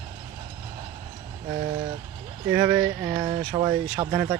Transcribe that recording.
এভাবে সবাই সাবধানে থাক।